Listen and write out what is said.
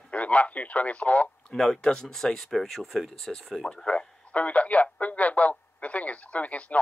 Is it Matthew 24? No, it doesn't say spiritual food. It says food. What does it say? Food, yeah. Food, yeah. Well, the thing is, food, it's not.